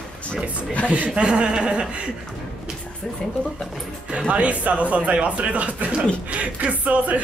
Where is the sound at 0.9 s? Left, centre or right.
Right.